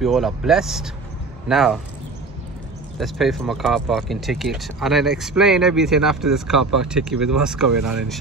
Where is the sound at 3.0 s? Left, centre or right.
Centre.